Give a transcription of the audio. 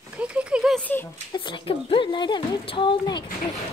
Quick, quick, quick, go and see. It's like a bird like that, very tall neck. Wait.